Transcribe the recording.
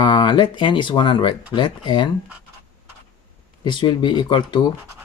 Let n is 100. Let n, this will be equal to